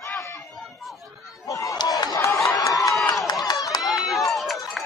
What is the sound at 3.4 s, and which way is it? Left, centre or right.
Run, left.